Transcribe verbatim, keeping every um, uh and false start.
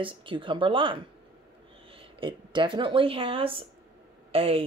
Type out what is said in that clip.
Cucumber Lime. It definitely has a